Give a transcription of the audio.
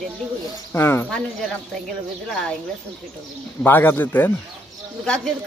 ಎಲ್ಲಿಗೂ ಇಲ್ಲ. ಮೊನ್ನೆ ನಮ್ಮ ತಂಗಿಲ ಹೋಗಿದ್ದಿಲ್ಲ, ಇಂಗ್ಲೀಷ್ ಉಪ್ಪಿಟ್ಟು ಹೋಗಿದ್ದೆ. ಭಾಳ ಗದ್ಲಿತ್ತೇನು? ಗದ್ಲಿದ್.